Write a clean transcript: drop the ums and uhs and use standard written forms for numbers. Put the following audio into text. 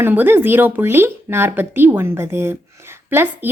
பண்ணும்போது 0.49 ப்ளஸ்.